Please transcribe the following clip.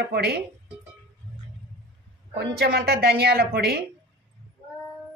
పొడి, కొంచెమంతా ధనియాల పొడి.